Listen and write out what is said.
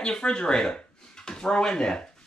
In your refrigerator. Throw in there.